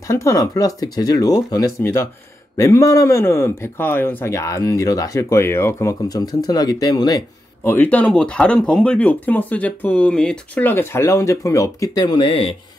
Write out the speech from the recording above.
탄탄한 플라스틱 재질로 변했습니다. 웬만하면은 백화 현상이 안 일어나실 거예요. 그만큼 좀 튼튼하기 때문에 일단은 뭐 다른 범블비 옵티머스 제품이 특출나게 잘 나온 제품이 없기 때문에.